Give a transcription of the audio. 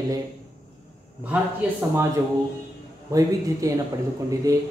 ಭಾರತೀಯ ಸಮಾಜವು ವೈವಿಧ್ಯತೆಯನ್ನು ಪಡೆದುಕೊಂಡಿದೆ.